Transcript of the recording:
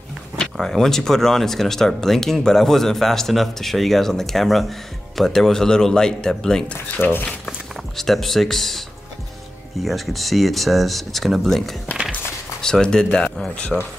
All right, once you put it on, it's going to start blinking, but I wasn't fast enough to show you guys on the camera, but there was a little light that blinked. So step 6, you guys could see it says it's going to blink. So I did that. All right, so